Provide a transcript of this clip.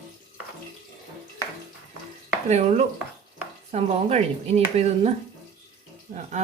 ഇത്രയേ ഉള്ളൂ, സംഭവം കഴിഞ്ഞു. ഇനിയിപ്പോൾ ഇതൊന്ന്.